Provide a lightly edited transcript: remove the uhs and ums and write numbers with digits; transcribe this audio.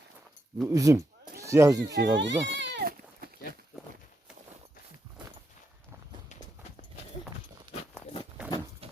Bu üzüm. Siyah üzüm şey var burada.